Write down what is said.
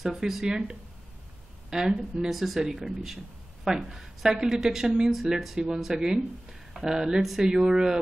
Sufficient and necessary condition. Fine. Cycle detection means, let's see once again, let's say your